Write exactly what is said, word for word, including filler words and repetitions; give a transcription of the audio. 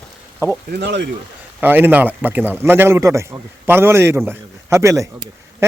അപ്പോൾ ഇനി നാളെ വരുമോ? ആ, ഇനി നാളെ, ബാക്കി നാളെ. എന്നാൽ ഞങ്ങൾ വിട്ടോട്ടെ? പറഞ്ഞ പോലെ ചെയ്തിട്ടുണ്ട്. ഹാപ്പി അല്ലേ?